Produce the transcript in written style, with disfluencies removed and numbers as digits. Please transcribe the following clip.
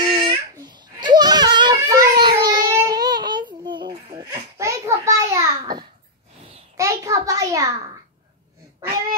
Wait, kapaya. Kapaya.